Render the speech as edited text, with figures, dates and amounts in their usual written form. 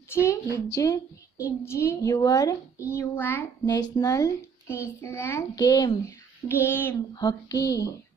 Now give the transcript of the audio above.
Is your national game? Hockey.